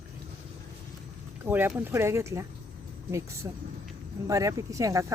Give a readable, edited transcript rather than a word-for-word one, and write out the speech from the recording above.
कवळ्या पण थोड्या घेतल्या मिक्स, बऱ्यापैकी शेंगा.